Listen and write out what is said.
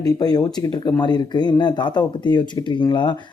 டீப்பாக யோசிச்சுக்கிட்டு இருக்க மாதிரி இருக்குது, என்ன தாத்தாவை பற்றி யோசிச்சுக்கிட்டு இருக்கீங்களா?